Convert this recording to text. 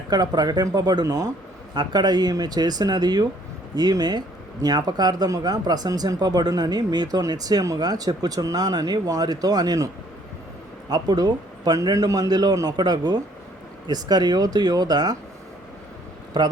ఎక్కడ ప్రకటింపబడునో అక్కడ ఈమె చేసినదియు ఈమె జ్ఞాపకార్థముగా ప్రశంసింపబడునని మీతో నిశ్చయముగా చెప్పుచున్నానని వారితో అనెను. అప్పుడు 12 మందిలో నొకడగు ఇస్కరియోతు యూదా.